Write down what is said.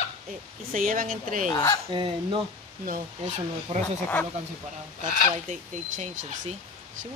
Y se llevan entre ellas. No. No. Eso no, por eso se colocan separados. That's why they change them, see? She